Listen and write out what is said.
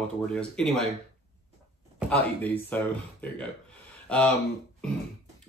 What the word is. Anyway, I'll eat these, so there you go.